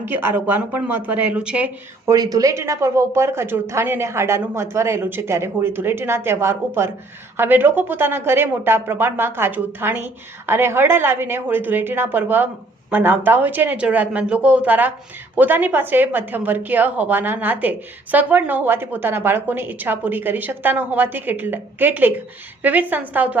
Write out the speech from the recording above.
આરોગવાનું પણ મહત્વ રહેલું છે. હોળી ધૂળેટીના પર્વ ઉપર ખજૂર થાળી અને હાડાનું મહત્વ રહેલું છે. ત્યારે હોળી ધૂળેટીના તહેવાર ઉપર અમે લોકો પોતાના ઘરે મોટા પ્રમાણમાં ખાજુ થાણી અને હરડા લાવીને હોળી ધૂળેટીના પર્વ મનાવતા હોય છે અને જરૂરિયાતમંદ લોકો દ્વારા પોતાની પાસે મધ્યમ વર્ગીય હોવાના નાતે સગવડ ન હોવાથી પોતાના બાળકોની ઈચ્છા પૂરી કરી શકતા ન હોવાથી કેટલીક વિવિધ સંસ્થાઓ દ્વારા.